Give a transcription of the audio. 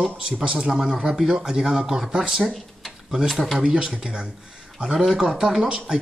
Si pasas la mano rápido, ha llegado a cortarse con estos rabillos que quedan. A la hora de cortarlos hay